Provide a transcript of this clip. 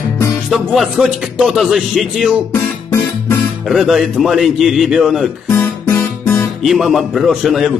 Чтоб вас хоть кто-то защитил. Рыдает маленький ребенок, и мама, брошенная в